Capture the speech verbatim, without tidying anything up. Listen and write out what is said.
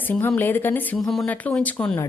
సింహం లేదు కానీ సింహం ఉన్నట్లు ఊహించుకున్నాడు.